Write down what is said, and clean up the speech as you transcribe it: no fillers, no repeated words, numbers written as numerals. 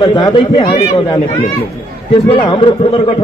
जाँदै थिए, हामी नजाने भन्ने। त्यसबेला हाम्रो पुनर्गठन।